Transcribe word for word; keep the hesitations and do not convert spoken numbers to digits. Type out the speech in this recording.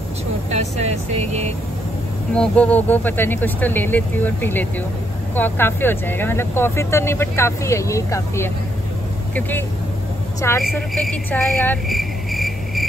छोटा सा ऐसे ये मोगो वोगो पता नहीं कुछ तो ले लेती हूँ और पी लेती हूँ, काफ़ी हो जाएगा। मतलब कॉफ़ी तो नहीं बट काफ़ी है, यही काफ़ी है, क्योंकि चार सौ रुपये की चाय यार।